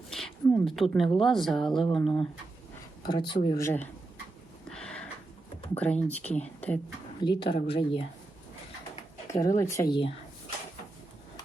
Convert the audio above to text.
Ну, тут не влазить, але воно працює вже. Українські літери вже є. Кирилиця є.